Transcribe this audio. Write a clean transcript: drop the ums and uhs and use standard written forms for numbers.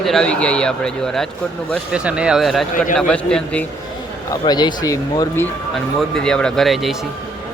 અંદર આવી ગયા આપણે. જો રાજકોટનું બસ સ્ટેશન એ. હવે રાજકોટના બસ સ્ટેન્ડથી આપણે જઈશી મોરબી અને મોરબીથી આપણે ઘરે જઈશી.